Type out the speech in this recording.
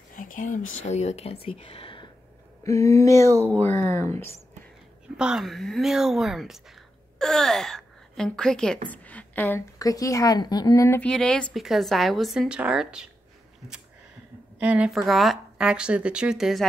I can't even show you. I can't see. Mealworms. He bought mealworms. Ugh. And crickets. And Cricky hadn't eaten in a few days because I was in charge. And I forgot. Actually, the truth is I